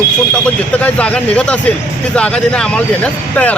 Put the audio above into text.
उपसून टाकून जिथं काही जागा निघत असेल ती जागा देणे आम्हाला देण्यास तयार आहे.